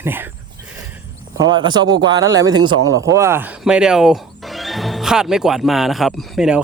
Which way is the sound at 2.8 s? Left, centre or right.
Right.